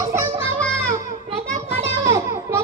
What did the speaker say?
सांगावा प्रतापगडावर.